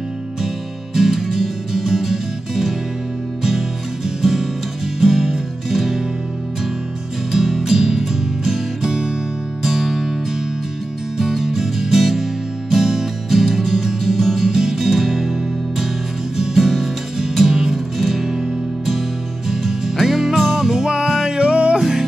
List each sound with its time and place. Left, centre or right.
0.9 s music: centre
7.6 s music: centre
11.1 s music: centre
16.3 s music: centre
19.5 s music: centre; by 21.7 s right
21.7 s music: centre